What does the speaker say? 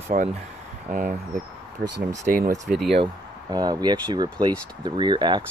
On the person I'm staying with video, we actually replaced the rear axle.